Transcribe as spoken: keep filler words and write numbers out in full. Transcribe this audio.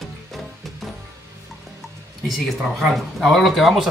Y sigues trabajando. Ahora lo que vamos a